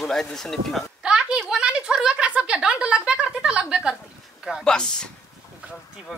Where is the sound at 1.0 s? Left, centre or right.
Centre.